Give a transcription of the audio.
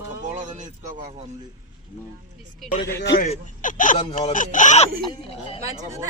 खपवला त्यांनी इतका फास्ट आणली. काय दुकान खावाला.